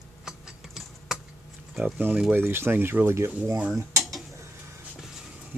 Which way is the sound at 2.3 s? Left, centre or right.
Right.